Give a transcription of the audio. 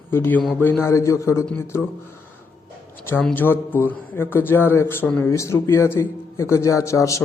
વિડીયોમાં બન્યા રહેજો ખેડૂત મિત્રો. જામજોધપુર 1120 રૂપિયાથી 1400.